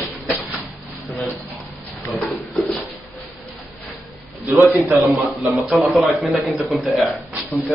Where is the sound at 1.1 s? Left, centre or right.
Left.